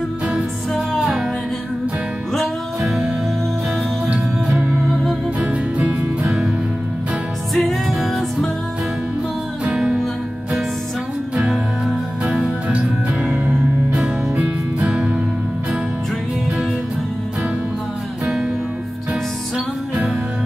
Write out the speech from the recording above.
Inside and love steals my mind like the sunrise, dreaming light of the sunrise.